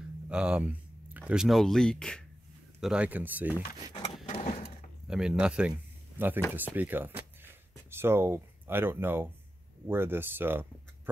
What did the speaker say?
There's no leak that I can see. I mean, nothing to speak of. So I don't know where this